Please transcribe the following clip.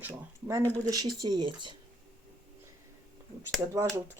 Що? У мене буде 6 яєць. Получиться два жовтки.